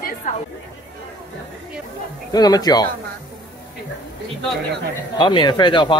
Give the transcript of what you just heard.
这什么酒？好，免费的花。